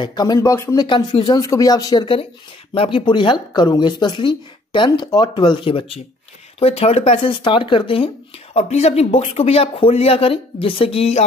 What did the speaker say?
Comment box में अपने confusions को भी आप शेयर करें, मैं आपकी पूरी हेल्प करूंगा, स्पेशली 10th और 12th के बच्चे। तो ये third passage start करते हैं और प्लीज़ अपनी बुक्स को भी आप खोल लिया करें, जिससे कि।